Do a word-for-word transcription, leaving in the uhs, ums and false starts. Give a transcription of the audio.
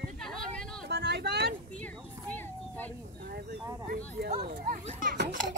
Come on, Ivan. Ivan, big yellow.